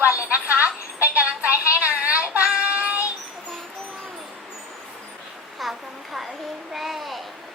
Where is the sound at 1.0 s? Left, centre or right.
Right.